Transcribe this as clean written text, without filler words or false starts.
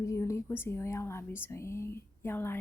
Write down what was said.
ဗီဒီယိုလေးကိုစီရောရောက်လာပြီဆိုရင်ရောက်လာ